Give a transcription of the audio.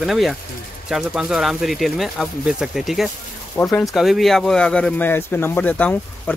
ना भैया, 400-500 आराम से रिटेल में आप बेच सकते हैं, ठीक है। और फ्रेंड्स कभी भी आप, अगर मैं इस पर नंबर देता हूँ और।